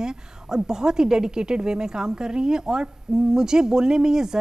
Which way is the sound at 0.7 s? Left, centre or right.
Centre.